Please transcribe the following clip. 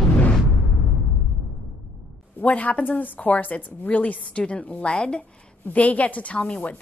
What happens in this course, it's really student-led. They get to tell me what